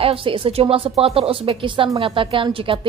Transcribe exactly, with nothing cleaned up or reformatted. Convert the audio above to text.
F C, sejumlah supporter Uzbekistan mengatakan jika